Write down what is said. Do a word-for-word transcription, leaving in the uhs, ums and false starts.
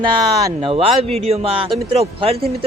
ના નવા વિડીયોમાં. તો મિત્રો, ફરીથી મિત્રો.